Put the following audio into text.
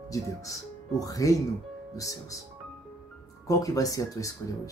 de Deus, o reino dos céus. Qual que vai ser a tua escolha hoje?